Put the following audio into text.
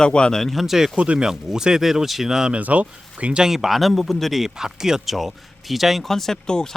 라고 하는 현재의 코드명 5세대로 진화하면서 굉장히 많은 부분들이 바뀌었죠. 디자인 컨셉도.